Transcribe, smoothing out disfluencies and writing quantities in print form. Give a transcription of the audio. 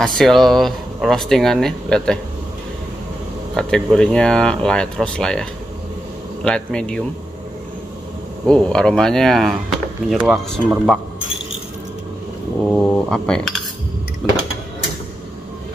Hasil roastingannya, lihat deh. Kategorinya light roast lah ya, light medium. Aromanya menyeruak semerbak. Apa ya? Bentar.